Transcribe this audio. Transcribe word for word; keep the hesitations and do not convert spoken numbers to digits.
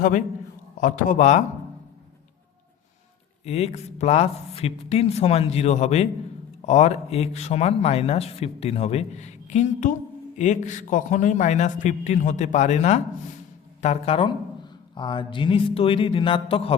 হবে, অথবা x plus fifteen সমান জিরো হবে, অর এক্স সমান মাইনাস ফিফটিন হবে। কিন্তু এক্স কখনোই মাইনাস ফিফটিন হতে পারে না, তার কারণ জিনিস তৈরি ঋণাত্মক হবে।